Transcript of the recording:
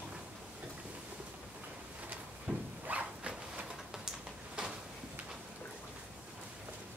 (no speech)